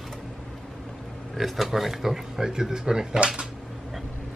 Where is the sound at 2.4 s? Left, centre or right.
Centre.